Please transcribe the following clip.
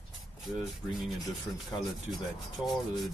Just bringing a different color to that tar, a little.